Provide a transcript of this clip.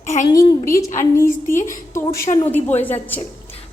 Hanging bridge আর নিচ দিয়ে তোরসা নদী বয়ে যাচ্ছে।